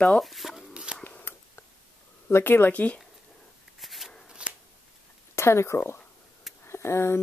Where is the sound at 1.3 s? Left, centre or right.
Left.